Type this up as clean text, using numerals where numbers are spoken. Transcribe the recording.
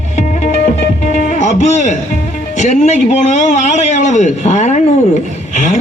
அப்பு, சென்னைக்கு போனோம், வாடகை எவ்வளவு? 600.